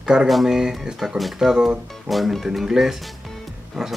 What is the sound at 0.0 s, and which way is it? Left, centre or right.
Speech, centre.